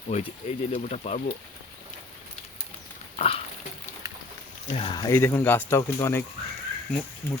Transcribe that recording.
ওই যে এই যে লেবুটা পারবো। এই দেখুন গাছটাও কিন্তু অনেক মোটা।